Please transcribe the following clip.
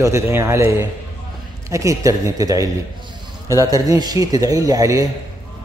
لو تدعين علي؟ أكيد تردين تدعين لي. إذا تردين شيء تدعين لي عليه.